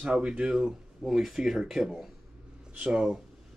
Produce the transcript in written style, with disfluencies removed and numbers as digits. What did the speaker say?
How we do when we feed her kibble. So.